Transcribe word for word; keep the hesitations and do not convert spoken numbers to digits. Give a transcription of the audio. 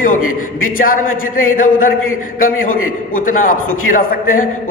होगी, विचार में जितने इधर उधर की कमी होगी, उतना आप सुखी रह सकते हैं।